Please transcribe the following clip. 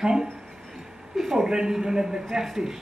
Jong, die foto reden hier doar net mit Kräftig.